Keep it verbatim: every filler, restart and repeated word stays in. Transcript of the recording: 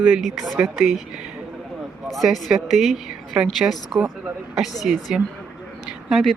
Лик святий. Це святий Франческо Ассізі. Навіть.